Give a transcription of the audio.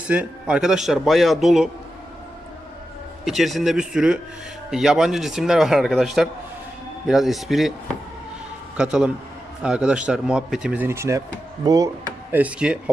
Arkadaşlar bayağı dolu. İçerisinde bir sürü yabancı cisimler var arkadaşlar. Biraz espri katalım arkadaşlar muhabbetimizin içine. Bu eski.